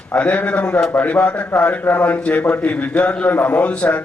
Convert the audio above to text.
అదేవిధంగా బడిబాట కార్యక్రమాన్ని చేపట్టి విద్యార్థుల నమోదు.